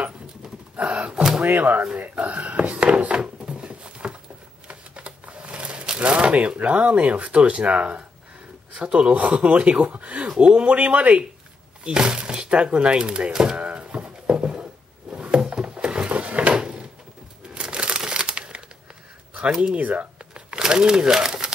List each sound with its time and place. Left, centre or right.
0.7 s door: right
1.4 s speech: right
2.0 s a sound: right
4.6 s shuffling cards: right
8.7 s speech: right
11.8 s speech: centre
13.6 s a sound: right
16.1 s drawer open or close: right
16.5 s a sound: centre
17.6 s crumpling: centre
19.7 s crumpling: right; by 21.5 s centre